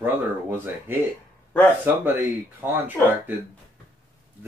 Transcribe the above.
Brother was a hit. Right. Somebody contracted.